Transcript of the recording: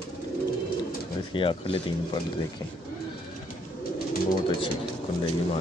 और इसकी आखिरी तीन पर देखें, बहुत अच्छी कुंदे की।